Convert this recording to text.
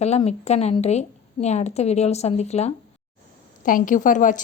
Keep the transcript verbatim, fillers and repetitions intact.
எல்லாம் மிக்க நன்றி. இனி அடுத்த வீடியோவில் சந்திக்கலாம். Thank you for வாட்சிங்.